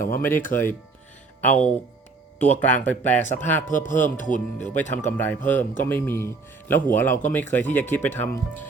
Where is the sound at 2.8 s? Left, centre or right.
Centre.